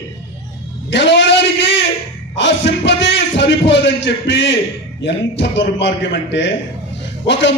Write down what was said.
గెలవడానికి ఆ సింపతి సరిపోదని చెప్పి ఎంత దుర్మార్గం అంటే ఒక.